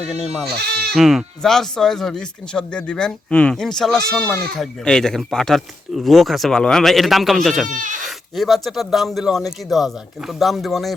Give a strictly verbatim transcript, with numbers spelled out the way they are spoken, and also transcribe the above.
থেকে নিয়ে মাল আছে। হুম যার চয়েস হবে স্ক্রিনশট দিয়ে দিবেন, হুম। ইনশাল্লাহ সম্মানই থাকবে। এই দেখেন পাঠার রোগ আছে ভালো। হ্যাঁ ভাই, এটার দাম কেমন চাচ্ছেন? এই বাচ্চাটার দাম দিলে অনেকই দেওয়া যায়, কিন্তু দাম দিব না। এই।